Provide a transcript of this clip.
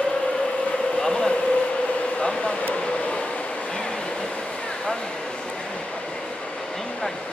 まもなく3番線11時36分発新快速。